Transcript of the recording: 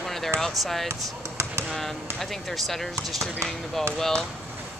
One of their outsides. I think their setters distributing the ball well.